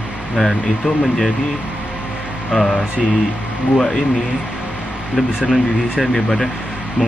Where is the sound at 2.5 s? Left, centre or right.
Centre.